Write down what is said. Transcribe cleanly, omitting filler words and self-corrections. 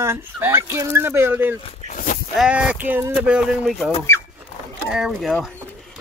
Back in the building. Back in the building we go. There we go.